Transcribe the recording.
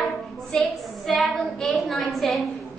6, 7, 8, 9, 10.